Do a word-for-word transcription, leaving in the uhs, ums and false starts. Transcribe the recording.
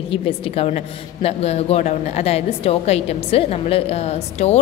West gown godown. അതായത് stock items നമ്മൾ store.